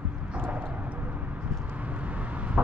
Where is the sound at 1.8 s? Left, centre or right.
Right.